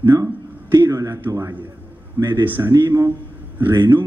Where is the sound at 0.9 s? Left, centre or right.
Right.